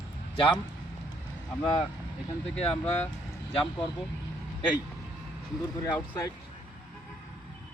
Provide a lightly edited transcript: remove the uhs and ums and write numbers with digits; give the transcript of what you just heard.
Jump, আমরা এখান থেকে আমরা জাম্প করব, এই সুন্দর করে আউটসাইড।